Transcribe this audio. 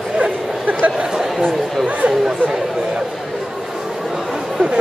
Åh, hvor store kan være.